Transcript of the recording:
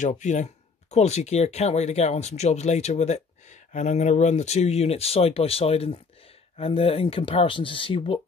Job, you know, quality gear. Can't wait to get on some jobs later with it. And I'm going to run the two units side by side and in comparison to see what